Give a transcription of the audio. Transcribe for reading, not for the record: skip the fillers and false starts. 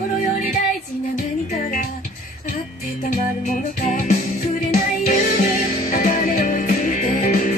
より大事な何かがあってたまるものか。くれない夢に茜をついて。